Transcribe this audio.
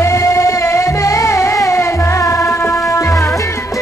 Εμένα.